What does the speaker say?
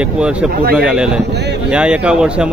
एक वर्ष पूर्ण झालेलं आहे. या एका वर्षामध्ये.